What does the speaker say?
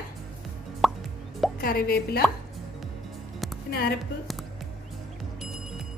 കറിവേപ്പില, പിന്നെ അരപ്പ്.